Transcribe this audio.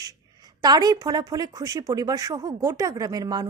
তার এই ফলাফলে খুশি পরিবার সহ গোটা গ্রামের মানুষ।